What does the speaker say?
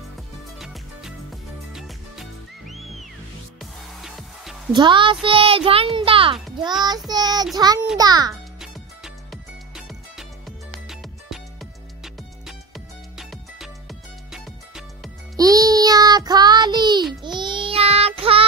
झ से झंडा। झ से झंडा। इया खाली। इया।